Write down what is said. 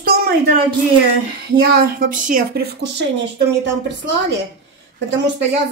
Что, мои дорогие, я вообще в предвкушении, что мне там прислали, потому что я